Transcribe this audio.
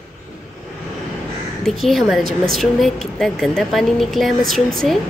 देखिए हमारा जो मशरूम है कितना गंदा पानी निकला है मशरूम से।